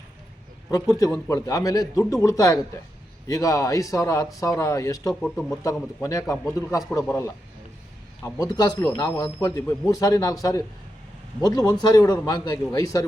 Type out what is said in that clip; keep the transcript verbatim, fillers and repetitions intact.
ಪ್ರಕೃತಿ ಹೊಂದ್ಕೊಳ್ಳುತ್ತೆ. ಆಮೇಲೆ ದುಡ್ಡು ಉಳಿತಾಯ ಆಗುತ್ತೆ. ಈಗ ಐದು ಸಾವಿರ, ಹತ್ತು ಸಾವಿರ ಎಷ್ಟೋ ಕೊಟ್ಟು ಮದ್ದು ತಗೊಂಬತ್ತು, ಕೊನೆಗೆ ಆ ಮೊದಲು ಕಾಸು ಕೂಡ ಬರೋಲ್ಲ. ಆ ಮೊದಲು ಕಾಸುಗಳು ನಾವು ಅಂದ್ಕೊಳ್ತೀವಿ, ಮೂರು ಸಾರಿ, ನಾಲ್ಕು ಸಾರಿ. ಮೊದಲು ಒಂದು ಸಾರಿ ಹೊಡೋರು ಮಾವಿನಕಾಯಿಗೆ, ಇವಾಗ ಐದು ಸಾರಿ.